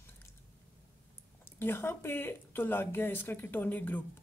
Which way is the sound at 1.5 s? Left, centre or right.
Left.